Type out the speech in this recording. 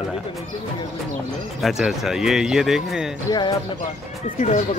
अच्छा, ये देख रहे हैं, ये आया अपने पास, इसकी डोर।